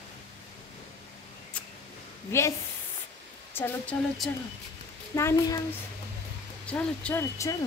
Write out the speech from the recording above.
Yes, चलो चलो चलो नानी हाउस, चलो चलो चलो।